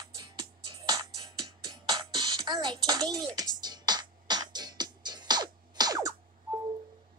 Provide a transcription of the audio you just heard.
I like to dance.